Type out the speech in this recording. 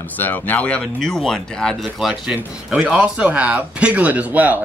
So now we have a new one to add to the collection. And we also have Piglet as well.